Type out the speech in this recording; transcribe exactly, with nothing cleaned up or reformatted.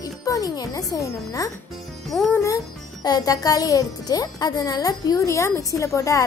இப்போ நீங்கள் என்ன செய்யணும்னா மூணு தக்காளி எடுத்துகிட்டு அதை நல்லா பியூரியாக மிக்சியில் போட்டு.